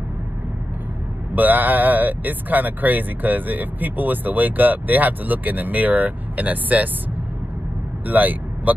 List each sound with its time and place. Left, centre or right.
1.3 s speech: right
8.1 s speech: right